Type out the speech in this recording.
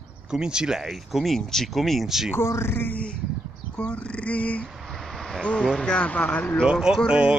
Cominci lei, cominci, cominci. Corri, corri, oh Corri. Cavallo, corri. Oh,